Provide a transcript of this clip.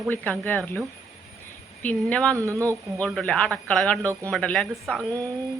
കുളിക്കാൻ കയറലും. പിന്നെ വന്ന് നോക്കുമ്പോൾ ഉണ്ടല്ലോ, അടക്കള കണ്ടു നോക്കുമ്പോണ്ടല്ലോ, ഞങ്ങൾക്ക്.